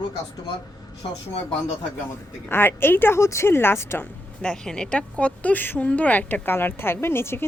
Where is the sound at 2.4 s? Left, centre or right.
Left.